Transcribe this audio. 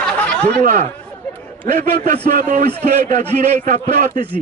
Vamos lá. Levanta sua mão esquerda, direita, prótese.